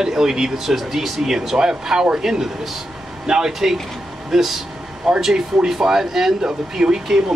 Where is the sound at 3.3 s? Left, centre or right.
Centre.